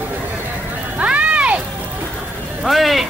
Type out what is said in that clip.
Hoi.